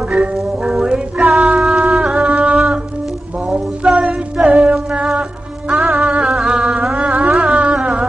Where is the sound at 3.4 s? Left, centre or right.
Centre.